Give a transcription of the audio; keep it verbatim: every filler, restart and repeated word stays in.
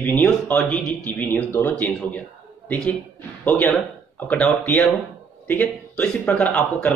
News और D D TV news दोनों change हो गया। देखिए हो गया ना, आपका डाउट क्लियर हो, ठीक है। तो इसी प्रकार आपको करना।